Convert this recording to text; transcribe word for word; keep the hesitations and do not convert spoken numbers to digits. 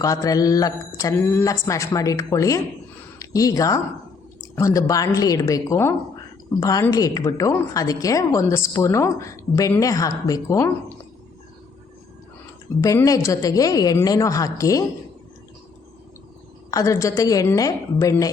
ಆ ಥರ ಎಲ್ಲ ಚೆನ್ನಾಗಿ ಸ್ಮ್ಯಾಶ್ ಮಾಡಿ ಇಟ್ಕೊಳ್ಳಿ. ಈಗ ಒಂದು ಬಾಣಲಿ ಇಡಬೇಕು. ಬಾಣಲಿ ಇಟ್ಬಿಟ್ಟು ಅದಕ್ಕೆ ಒಂದು ಸ್ಪೂನು ಬೆಣ್ಣೆ ಹಾಕಬೇಕು. ಬೆಣ್ಣೆ ಜೊತೆಗೆ ಎಣ್ಣೆನೂ ಹಾಕಿ, ಅದ್ರ ಜೊತೆಗೆ ಎಣ್ಣೆ, ಬೆಣ್ಣೆ.